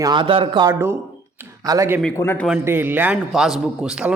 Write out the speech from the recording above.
Aadhaar card, అలాగే మీకున్నటువంటి land passbook, స్థలం.